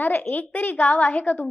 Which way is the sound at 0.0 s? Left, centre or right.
Left.